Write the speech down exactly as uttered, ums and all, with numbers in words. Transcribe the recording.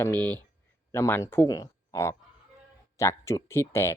จะมี น้ำมันพุ่งออก จากจุดที่แตก